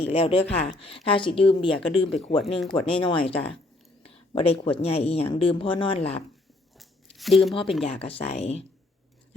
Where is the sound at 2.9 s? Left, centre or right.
Centre.